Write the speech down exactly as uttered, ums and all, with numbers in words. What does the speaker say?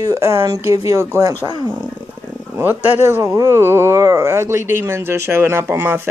Um, give you a glimpse. Oh, what that is, ooh, ugly demons are showing up on my face.